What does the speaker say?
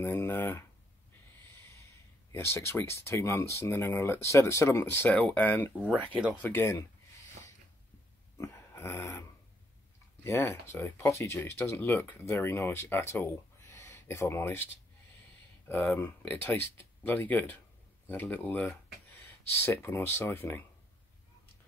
And then, yeah, 6 weeks to 2 months, and then I'm going to let the sediment settle and rack it off again. Yeah, so potty juice doesn't look very nice at all, if I'm honest. It tastes bloody good. I had a little sip when I was siphoning.